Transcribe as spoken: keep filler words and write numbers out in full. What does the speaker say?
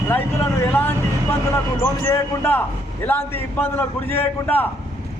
రైతులను ఎలాంటి ఇబ్బందులకు లోను చేయకుండా, ఎలాంటి ఇబ్బందులకు గురి చేయకుండా.